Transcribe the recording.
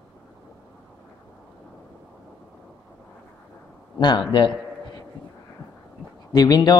Now the window.